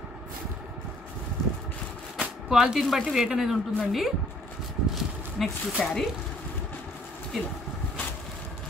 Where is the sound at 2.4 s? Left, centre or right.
Centre.